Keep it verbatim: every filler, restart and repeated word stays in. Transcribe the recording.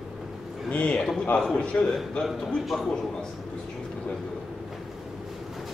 Не, А то будет похоже. а, Плечо, да? Да, то будет похоже у нас. Пусть что-нибудь сделаем.